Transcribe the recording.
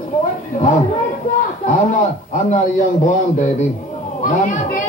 Huh? I'm not a young blonde baby.